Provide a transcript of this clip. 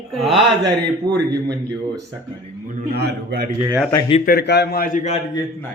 आजारी पोरगी म्हणली हो सकाळी, म्हणून आलो गाठ घे. आता ही तर काय माझी गाठ घेत नाही.